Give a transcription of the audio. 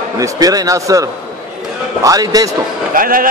Не спирай, Насър. Ари десно. Дай, дай, дай.